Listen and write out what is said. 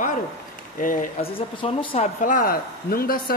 Às vezes a pessoa não sabe, fala, ah, não dá certo.